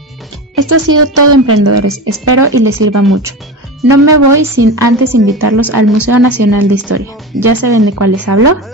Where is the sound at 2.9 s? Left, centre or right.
Right.